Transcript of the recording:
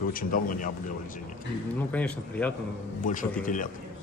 Очень давно не обыгрывали «Зенит». Ну, конечно, приятно. Больше 5 лет.